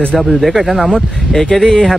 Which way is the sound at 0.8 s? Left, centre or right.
Centre.